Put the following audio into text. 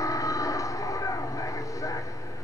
Slow down, maggot sack!